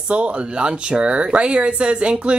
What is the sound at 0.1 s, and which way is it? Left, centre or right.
Speech, right.